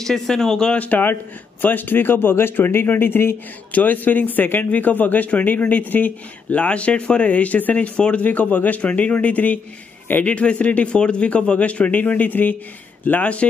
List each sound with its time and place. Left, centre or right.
0.0 s speech: centre
0.7 s a man's voice: left
3.7 s a man's voice: left